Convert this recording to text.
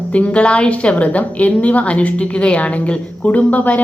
തിങ്കളാഴ്ച വ്രതം എന്നിവ അനുഷ്ഠിക്കുകയാണെങ്കിൽ കുടുംബപരമായ